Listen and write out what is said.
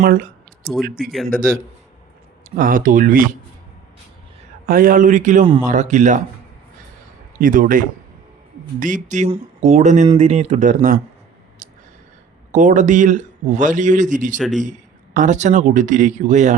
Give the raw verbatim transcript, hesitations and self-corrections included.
നമ്മൾ തോൽപ്പിക്കേണ്ടത്. ആ തോൽവി അയാൾ ഒരിക്കലും മറക്കില്ല. ഇതോടെ ദീപ്തിയും കൂടെ നിന്നതിനെ തുടർന്ന് കോടതിയിൽ വലിയൊരു തിരിച്ചടി അർച്ചന കൊടുത്തിരിക്കുകയാണ്.